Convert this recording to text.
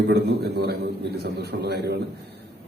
പെടുന്നു എന്ന് പറയുന്നത് വലിയ സന്തോഷമുള്ള കാര്യമാണ്.